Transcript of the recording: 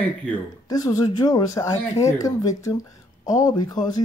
Thank you. This was a juror said, I can't convict him all because